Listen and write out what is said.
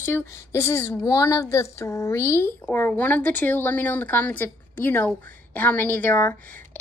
This is one of the three or one of the two. Let me know in the comments if you know how many there are.